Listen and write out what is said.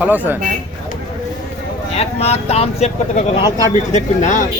ভালো আছেন? এক মাস আম চেক করতে হালকা বিচি দেখবেন না।